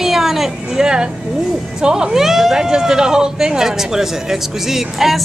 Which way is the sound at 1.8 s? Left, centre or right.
Centre.